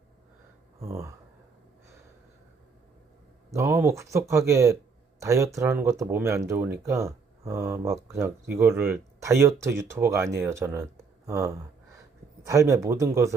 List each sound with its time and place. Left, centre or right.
0.8 s speech: centre
3.5 s speech: centre